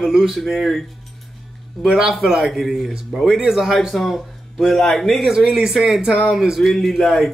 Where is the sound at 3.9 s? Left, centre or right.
Centre.